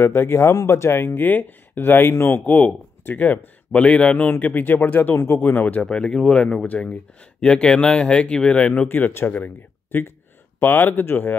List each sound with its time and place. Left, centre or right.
0.0 s speech: left
5.9 s speech: centre
8.8 s speech: left